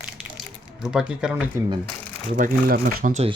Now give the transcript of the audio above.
রূপা কী কারণে কিনবেন? রূপা কিনলে আপনার সঞ্চয়।